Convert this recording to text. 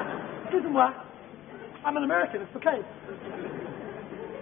Excusez-moi. I'm an American, it's okay.